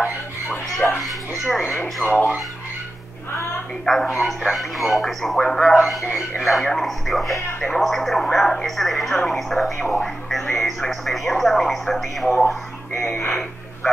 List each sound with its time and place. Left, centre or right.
0.5 s music: centre
1.0 s music: centre
2.0 s speech: right
3.8 s speech: centre